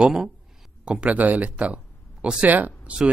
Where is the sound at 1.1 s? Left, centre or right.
Right.